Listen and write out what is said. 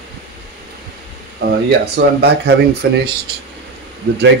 Yeah, so I'm back having finished the Dregs.